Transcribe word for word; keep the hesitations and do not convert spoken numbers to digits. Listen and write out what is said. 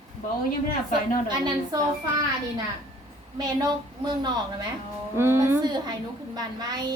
บอกว่ายังไม่ได้เอาไปเนาะ อันนั้นโซฟานี่นะแม่นกเมืองนอกนะไหม อืม มันซื้อให้หนูขึ้นบ้านใหม่